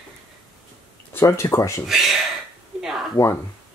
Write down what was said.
So I have two questions. Yeah. One.